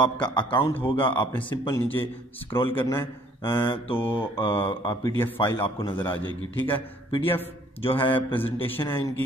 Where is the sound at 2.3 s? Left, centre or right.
Centre.